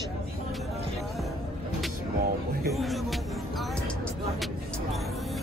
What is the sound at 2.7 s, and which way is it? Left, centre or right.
Speech, centre.